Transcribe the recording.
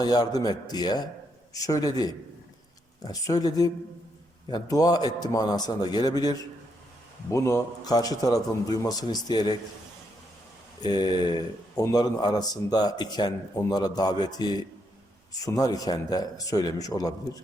Yardım et diye söyledi. Yani söyledi, yani dua etti manasına da gelebilir. Bunu karşı tarafın duymasını isteyerek onların arasında iken, onlara daveti sunar iken de söylemiş olabilir.